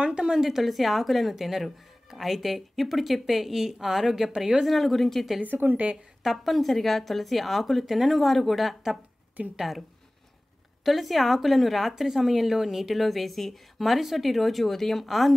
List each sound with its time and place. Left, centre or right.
0.0 s a woman's voice: right
0.3 s speech: centre
5.4 s speech: right
6.2 s speech: centre